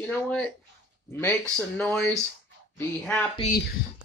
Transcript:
You know what? Make some noise. Be happy.